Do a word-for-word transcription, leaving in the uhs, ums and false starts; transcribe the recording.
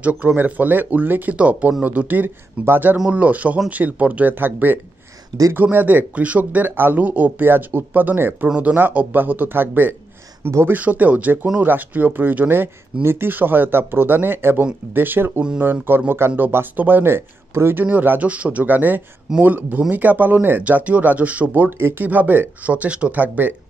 কার্যক্রমের ফলে উল্লেখিত পণ্য দুটির বাজার মূল্য সহনশীল পর্যায়ে থাকবে। দীর্ঘমেয়াদে কৃষকদের আলু ও পেঁয়াজ উৎপাদনে প্রণোদনা অব্যাহত থাকবে। ভবিষ্যতেও যে কোনো রাষ্ট্রীয় প্রয়োজনে নীতি সহায়তা প্রদানে এবং দেশের উন্নয়ন কর্মকাণ্ড বাস্তবায়নে প্রয়োজনীয় রাজস্ব যোগানে মূল ভূমিকা পালনে জাতীয় রাজস্ব বোর্ড একইভাবে সচেষ্ট থাকবে।